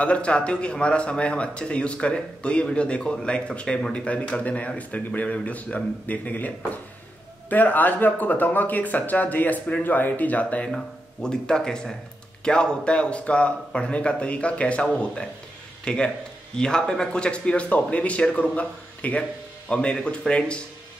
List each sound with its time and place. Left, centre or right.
0.0 s speech: left
11.2 s speech: centre